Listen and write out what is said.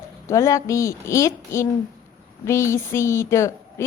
ตัวเลือก D It increases the